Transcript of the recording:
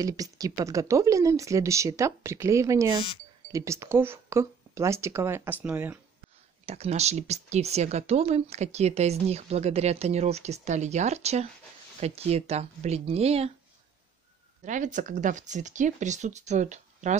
Лепестки подготовлены. Следующий этап — приклеивания лепестков к пластиковой основе. Так, наши лепестки все готовы. Какие-то из них благодаря тонировке стали ярче, какие-то бледнее. Нравится, когда в цветке присутствуют